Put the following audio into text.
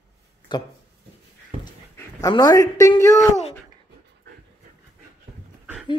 Come. I'm not hitting you. You